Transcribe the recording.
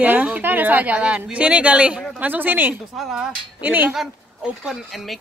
Ya. Kita udah salah jalan. Sini kali, masuk sini. Itu salah. Ini. Dia bilang kan open and make.